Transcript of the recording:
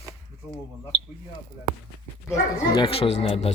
Металолома, нахуя, блядь. Як що зняти, да?